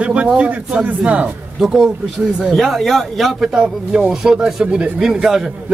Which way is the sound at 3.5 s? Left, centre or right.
Centre.